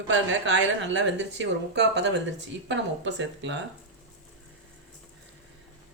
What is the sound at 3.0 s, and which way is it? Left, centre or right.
Speech, right.